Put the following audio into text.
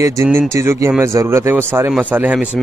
ये जिन जिन चीज़ों की हमें ज़रूरत है वो सारे मसाले हम इसमें।